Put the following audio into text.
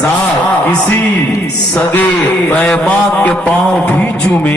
किसी सगे तैबा के पांव भी चूमे।